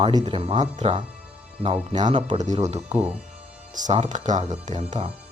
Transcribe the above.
ಮಾಡಿದರೆ ಮಾತ್ರ ನಾವು ಜ್ಞಾನ ಪಡೆದಿರೋದಕ್ಕೂ ಸಾರ್ಥಕ ಆಗುತ್ತೆ ಅಂತ.